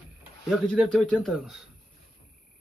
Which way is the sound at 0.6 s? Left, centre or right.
Centre.